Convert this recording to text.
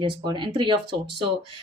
చేసుకోవడం. And three of swords. So,